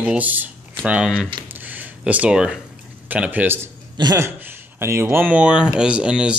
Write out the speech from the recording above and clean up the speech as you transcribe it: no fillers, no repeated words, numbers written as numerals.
Cables from the store. Kind of pissed. I needed one more, and as